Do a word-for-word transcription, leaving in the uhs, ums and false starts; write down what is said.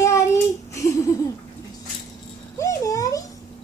Daddy. Hey, Daddy.